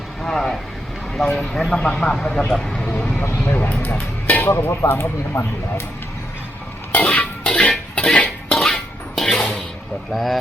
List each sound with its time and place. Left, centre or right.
0.2 s speech: centre
1.6 s speech: left
2.4 s vehicle: centre
3.4 s speech: left
4.4 s speech: left
6.9 s music: left
7.5 s music: left
8.5 s dishes: centre
10.1 s speech: centre